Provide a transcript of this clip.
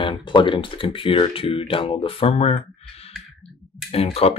And plug it into the computer to download the firmware and copy.